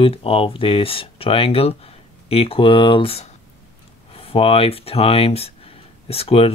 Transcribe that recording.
Of this triangle equals 5 times square.